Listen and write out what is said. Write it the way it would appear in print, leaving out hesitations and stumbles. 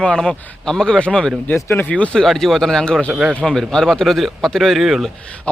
കാണുമ്പോൾ നമുക്ക് വിഷമം വരും. ജസ്റ്റ് ഒന്ന് ഫ്യൂസ് അടിച്ച് പോയാൽ തന്നെ ഞങ്ങൾക്ക് വിഷമം വരും. അത് 10-20 രൂപയുള്ളൂ.